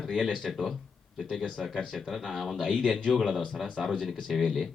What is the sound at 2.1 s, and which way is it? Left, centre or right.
Speech, centre.